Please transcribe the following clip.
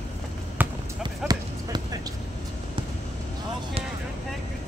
Okay, good take, good.